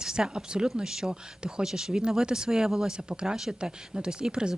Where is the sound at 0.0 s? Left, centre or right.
Centre.